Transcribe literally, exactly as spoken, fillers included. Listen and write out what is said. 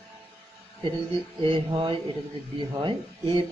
এটা যদি এ হয়, এটা যদি বি হয়, এ।